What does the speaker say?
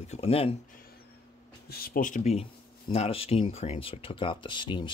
Cool. And then this is supposed to be not a steam crane, so I took off the steam.